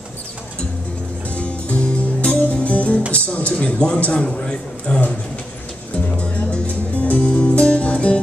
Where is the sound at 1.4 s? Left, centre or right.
Left.